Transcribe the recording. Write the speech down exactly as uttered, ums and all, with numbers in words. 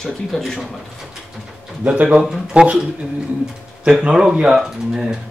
Kilkadziesiąt metrów. Dlatego technologia.